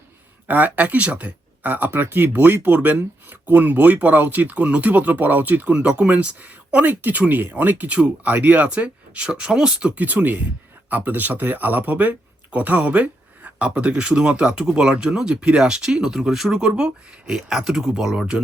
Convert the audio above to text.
একই সাথে আপনারা কি বই পড়বেন, কোন বই পড়া উচিত, কোন নথিপত্র পড়া উচিত, কোন ডকুমেন্টস, অনেক কিছু নিয়ে অনেক কিছু আইডিয়া আছে। সমস্ত কিছু নিয়ে আপনাদের সাথে আলাপ হবে, কথা হবে। আপনাদেরকে শুধুমাত্র এতটুকু বলার জন্য যে ফিরে আসছি, নতুন করে শুরু করব, এই এতটুকু বলার জন্য।